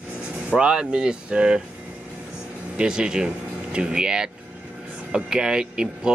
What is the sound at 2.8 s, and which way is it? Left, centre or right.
Speech, centre.